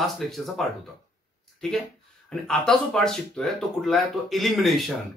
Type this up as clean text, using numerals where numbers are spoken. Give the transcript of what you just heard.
Last लेक्चरचा part होता, ठीक आहे. आणि आता जो पार्ट शिकतोय तो कुठला आहे? तो एलिमिनेशन.